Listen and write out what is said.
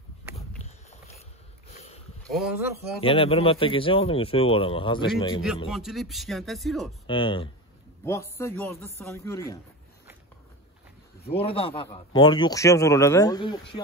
Hozir Yana bir marta kelsang oldimga so'yib yuboraman, hazillashmagin. Birinchi dehqonchilik pishganda silos. Ha. Bossa yozda issig'ini ko'rgan. Zo'ridan faqat. Molga yuqishi ham zo'r bo'ladi. Molga yuqishi.